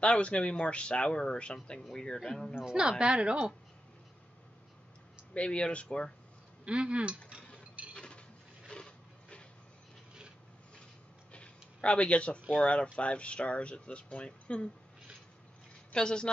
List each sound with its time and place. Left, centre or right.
0.0 s speech: left; by 2.5 s centre
2.5 s a woman's voice: centre
5.3 s speech: left
6.6 s a woman's voice: right
7.9 s a sound: left
11.3 s a sound: left
12.6 s speech: left
15.9 s speech: left